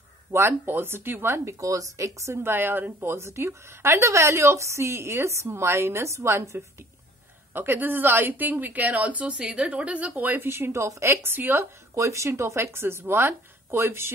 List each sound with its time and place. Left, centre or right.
0.3 s a woman's voice: right
2.4 s a woman's voice: right
7.5 s a woman's voice: right
11.9 s a woman's voice: right